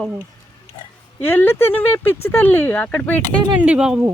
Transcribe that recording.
బాబు. ఎల్లు తినవే పిచ్చి తల్లి, అక్కడ పెట్టానండి బాబు.